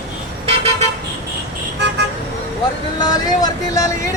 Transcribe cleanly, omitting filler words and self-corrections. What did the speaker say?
వర్ధిల్లాలి, వర్ధిల్లాలి.